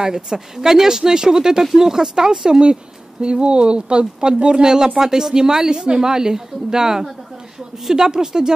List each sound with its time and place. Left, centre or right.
0.0 s speech: centre